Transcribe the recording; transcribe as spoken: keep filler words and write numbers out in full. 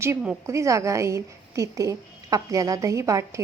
जी मोकळी जागा येईल तिथे आपल्याला दही भात ठेव.